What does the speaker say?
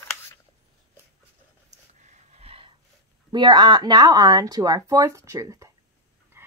We are now on to our fourth truth.